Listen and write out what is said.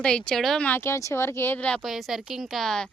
ఇచ్చాడు. మాకేమో చివరికి ఏది లేకపోయేసరికి ఇంకా.